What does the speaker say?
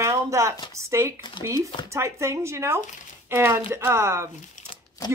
Ground up steak, beef type things, you know, and you